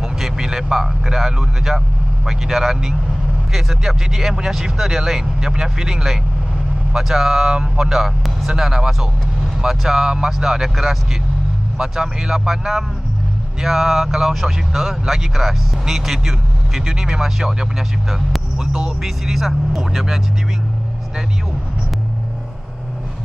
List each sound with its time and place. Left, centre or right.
0.4 s speech: centre
7.9 s speech: centre
19.0 s speech: centre